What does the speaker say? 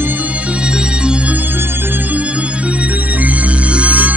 (no speech)